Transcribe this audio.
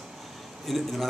Ina maana.